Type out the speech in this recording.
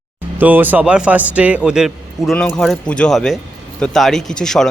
তো সবার ফার্স্টে ওদের পুরনো ঘরে পুজো হবে, তো তারই কিছু।